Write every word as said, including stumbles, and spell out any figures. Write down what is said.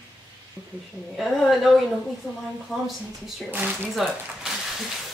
Uh, no, you don't make the line clumps, it makes me straight lines. These are.